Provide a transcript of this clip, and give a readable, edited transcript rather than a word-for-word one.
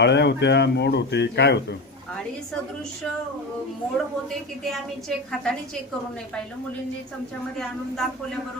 अळ्या होत्या, मोड होते, काय होतं? आळी सदृश मोड होते की ते आम्ही हाताने चेक करून नाही पाहिलं. मुलींनी चमच्यामध्ये आणून दाखवल्याबरोबर.